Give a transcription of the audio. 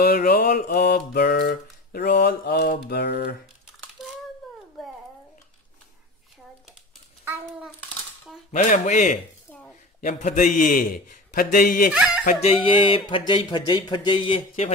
Roll over, roll over. ꯃꯔꯝ ꯌꯥꯝ ꯃꯣꯛꯑꯦ꯫ ꯌꯥꯝ ꯐꯖꯩꯌꯦ, ꯐꯖꯩꯌꯦ, ꯐꯖꯩꯌꯦ, ꯐꯖꯩ, ꯐꯖꯩ, ꯐꯖꯩꯌꯦ꯫ ꯁꯤ꯫